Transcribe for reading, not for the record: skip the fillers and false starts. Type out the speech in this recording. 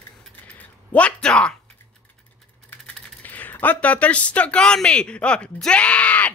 What the? I thought they're stuck on me! Dad!